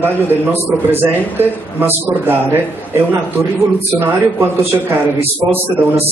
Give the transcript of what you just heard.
Del nostro presente, ma scordare è un atto rivoluzionario quanto cercare risposte da una